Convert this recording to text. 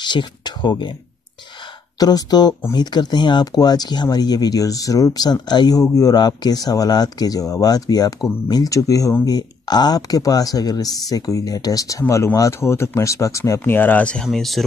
Shift हो गए। तो दोस्तों, उम्मीद करते हैं आपको आज की हमारी ये वीडियो ज़रूर पसंद आई होगी और आपके सवालात के जवाबात भी आपको मिल चुके होंगे। आपके पास अगर इससे कोई लेटेस्ट मालूमात हो तो कमेंट्स बॉक्स में अपनी आरा से हमें ज़रूर।